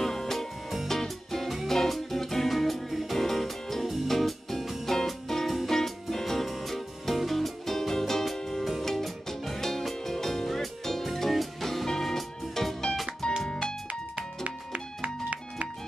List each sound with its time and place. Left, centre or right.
0.0 s music: centre
13.2 s music: centre
14.1 s music: right